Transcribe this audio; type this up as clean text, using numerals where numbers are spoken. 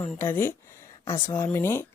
ఉంటుంది ఆ స్వామిని.